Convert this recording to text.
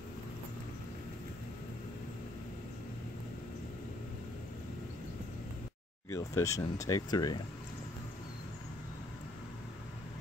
Bluegill fishing, take three.